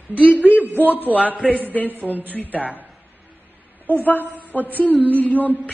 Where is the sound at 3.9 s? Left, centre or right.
Left.